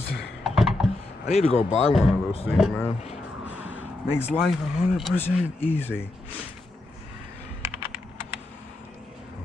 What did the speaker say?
I need to go buy one of those things, man. Makes life 100% easy.